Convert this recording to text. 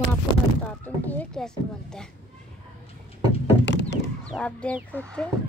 मैं आपको बताता हूँ कि ये कैसे बनता है। तो आप देख सकते हैं।